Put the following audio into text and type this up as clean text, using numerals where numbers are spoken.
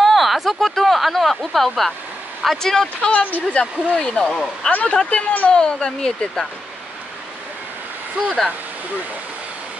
あそことおばおば、あっちのタワー見るじゃん、黒いの。あの建物が見えてた。そうだ。黒いの？